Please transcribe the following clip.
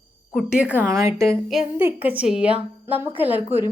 കുട്ടിയെ കാണാനായിട്ട് എന്തൊക്കെ ചെയ്യാ? നമുക്കെല്ലാവർക്കും ഒരു.